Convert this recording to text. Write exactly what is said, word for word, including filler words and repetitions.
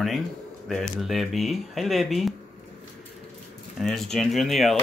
Morning. There's Libby. Hi, Libby. And there's Ginger in the yellow.